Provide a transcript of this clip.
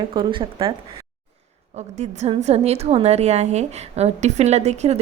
करू शकतात. अगदी झणझणीत होणारी आहे. टिफिनला देखील.